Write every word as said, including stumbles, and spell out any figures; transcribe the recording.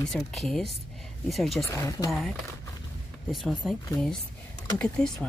These are Kiss. These are just all black. This one's like this. Look at this one.